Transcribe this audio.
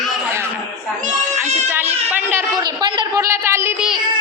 अंशू चालली पंढरपूर, पंढरपूरला चालली ती.